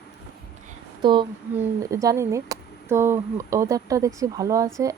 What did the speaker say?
তো জানিনি। তো ওয়েদারটা দেখছি ভালো আছে।